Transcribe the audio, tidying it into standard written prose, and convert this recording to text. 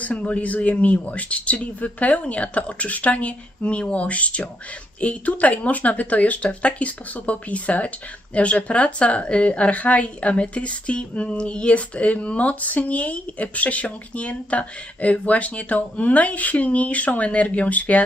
Symbolizuje miłość, czyli wypełnia to oczyszczanie miłością. I tutaj można by to jeszcze w taki sposób opisać, że praca Archai Amethysti jest mocniej przesiąknięta właśnie tą najsilniejszą energią świata.